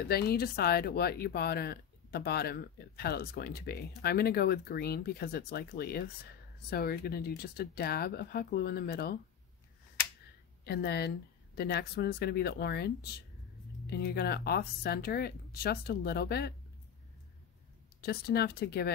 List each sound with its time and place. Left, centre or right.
0.1 s speech: left
10.6 s speech: left
18.0 s speech: left